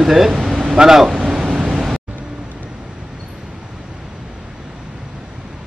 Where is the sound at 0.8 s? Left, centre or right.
Centre.